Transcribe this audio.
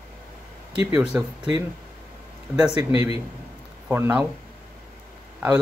Keep yourself clean. That's it maybe for now. I will.